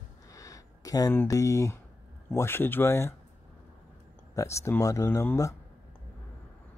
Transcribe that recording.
Candy washer dryer. That's the model number.